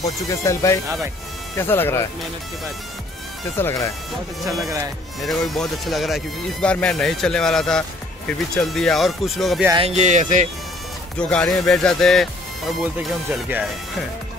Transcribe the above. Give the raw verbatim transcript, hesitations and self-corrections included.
पहुंच चुके हैं साहिल भाई। हाँ भाई, कैसा लग रहा है? मेहनत के बाद कैसा लग रहा है? बहुत अच्छा लग रहा है। मेरे को भी बहुत अच्छा लग रहा है क्योंकि इस बार मैं नहीं चलने वाला था, फिर भी चल दिया। और कुछ लोग अभी आएंगे ऐसे जो गाड़ी में बैठ जाते हैं और बोलते हैं कि हम चल के आए।